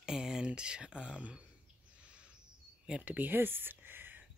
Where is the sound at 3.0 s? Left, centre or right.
Right.